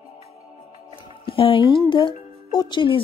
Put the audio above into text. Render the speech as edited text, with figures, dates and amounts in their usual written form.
E ainda utilizar.